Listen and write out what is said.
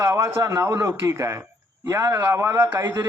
गावाचा नावलौकिक आहे. या गावाला काहीतरी.